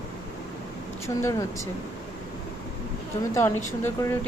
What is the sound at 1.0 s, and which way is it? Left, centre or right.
Speech, centre.